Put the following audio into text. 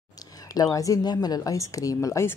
لو عايزين نعمل الايس كريم.